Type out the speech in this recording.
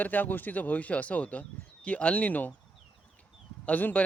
तर त्या गोष्टीचं भविष्य असं होतं की अल्निनो अजूनपर्यंत.